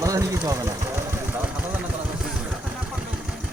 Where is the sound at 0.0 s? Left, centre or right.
Right.